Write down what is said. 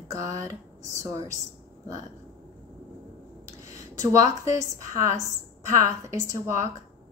God, source, love. To walk this path is to walk